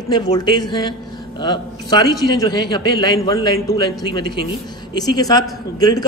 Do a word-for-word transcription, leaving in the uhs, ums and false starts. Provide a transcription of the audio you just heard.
कितने वोल्टेज हैं, आ, सारी चीज़ें जो हैं यहाँ पे line one, line two, line three में दिखेंगी। इसी के साथ ग्रिड का।